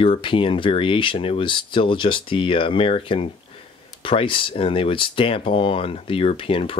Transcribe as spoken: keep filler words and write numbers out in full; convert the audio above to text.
European variation. It was still just the uh, American price, and they would stamp on the European price.